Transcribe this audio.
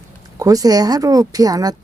곳에 하루 비 안 왔.